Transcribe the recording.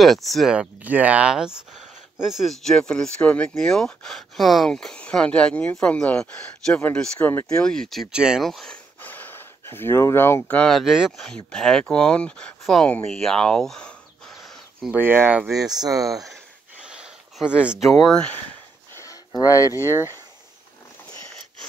What's up, guys? This is Jeff underscore McNeil, contacting you from the Jeff underscore McNeil YouTube channel. If you don't got it, you pack one for me, y'all. But yeah, this, for this door right here,